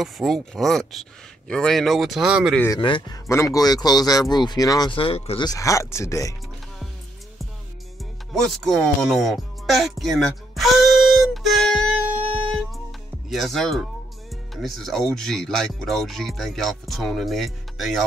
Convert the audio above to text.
Fruit punch. You already know what time it is, man. But I'm going to go ahead and close that roof, you know what I'm saying? Because it's hot today. What's going on? Back in the Hyundai. Yes, sir. And this is OG, Life with OG. Thank y'all for tuning in. Thank y'all.